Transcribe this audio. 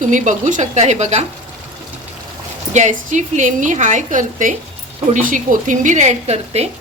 तुम्ही बघू शकता, हे बघा, गॅसची फ्लेम मी हाय करते, थोडीशी कोथिंबीर ॲड करते.